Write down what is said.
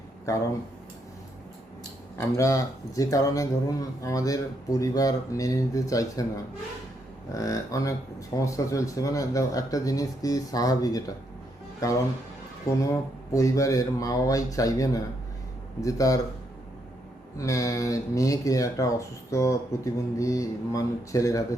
কারণ আমরা যে কারণে ধরুন আমাদের পরিবার মেনে নিতে চাইছে না, অনেক সমস্যা চলছে। মানে দেখো, একটা জিনিস কি স্বাভাবিক এটা, কারণ কোনো পরিবারের মা বাবাই চাইবে না যে তার মেয়েকে একটা অসুস্থ প্রতিবন্ধী মানুষ ছেলের হাতে।